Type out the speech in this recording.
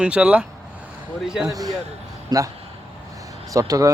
ইনশাল্লাহ। না, চট্টগ্রাম।